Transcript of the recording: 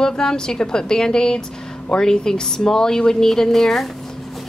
Of them, so you could put Band-Aids or anything small you would need in there.